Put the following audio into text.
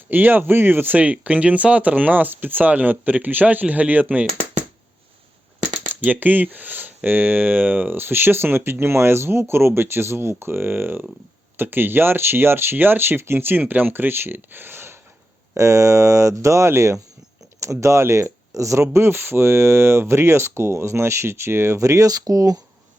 І я вивів цей конденсатор на спеціальний от переключатель галетний, який существенно піднімає звук, робить звук такий ярче, ярче, ярче, і в кінці він прям кричить. Далі зробив врезку, значить, врезку.